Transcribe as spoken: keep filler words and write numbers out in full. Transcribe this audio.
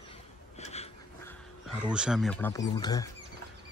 Russia में अपना plot है।